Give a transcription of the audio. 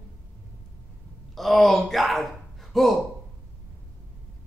Oh, God. Oh.